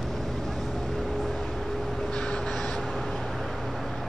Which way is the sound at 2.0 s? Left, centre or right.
Left.